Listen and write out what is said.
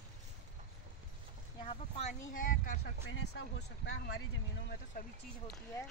यहाँ पर पानी है, कर सकते हैं, सब हो सकता है। हमारी ज़मीनों में तो सभी चीज़ होती है।